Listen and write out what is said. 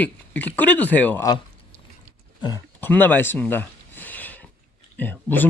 이렇게 끓여 드세요. 아, 예, 겁나 맛있습니다. 예, 무슨.